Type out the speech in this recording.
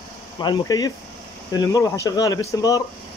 مع المكيف، لأن المروحة شغالة باستمرار.